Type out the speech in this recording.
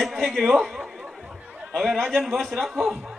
થઈ ગયો. હવે રાજન બસ રાખો.